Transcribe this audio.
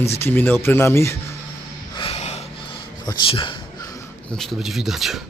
Między tymi neoprenami. Patrzcie, nie wiem, czy to będzie widać.